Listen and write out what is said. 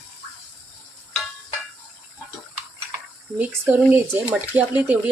Mix करून घ्यायचे. मटकी आपली तेवढी.